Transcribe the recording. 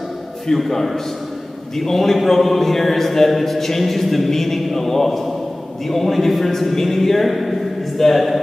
Few cars. The only problem here is that it changes the meaning a lot. The only difference in meaning here is that